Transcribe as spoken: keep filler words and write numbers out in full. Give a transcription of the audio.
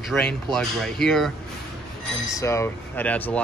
Drain plug right here. And so that adds a lot.